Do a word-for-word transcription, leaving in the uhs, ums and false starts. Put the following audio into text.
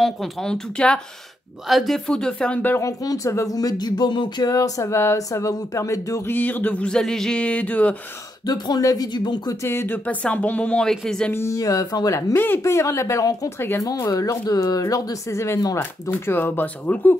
Rencontre. En tout cas, à défaut de faire une belle rencontre, ça va vous mettre du baume au cœur, ça va, ça va vous permettre de rire, de vous alléger, de, de prendre la vie du bon côté, de passer un bon moment avec les amis, euh, enfin voilà. Mais il peut y avoir de la belle rencontre également euh, lors de, lors de ces événements-là. Donc, euh, bah, ça vaut le coup.